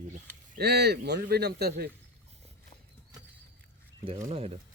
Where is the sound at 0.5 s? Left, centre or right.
Right.